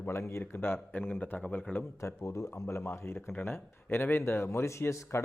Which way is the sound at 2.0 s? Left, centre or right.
Left.